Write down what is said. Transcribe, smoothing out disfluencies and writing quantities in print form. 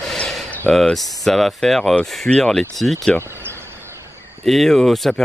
Ça va faire fuir les tiques et ça permet.